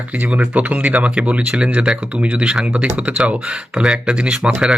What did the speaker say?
চাকরি জীবনের প্রথম দিন আমাকে বলেছিলেন যে দেখো, তুমি যদি সাংবাদিক হতে চাও তাহলে একটা জিনিস মাথায়।